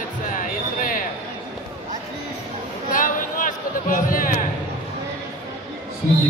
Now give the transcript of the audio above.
Исрэ. Правую ножку добавляй. Судьи.